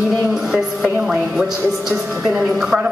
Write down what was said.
Meeting this family, which has just been an incredible.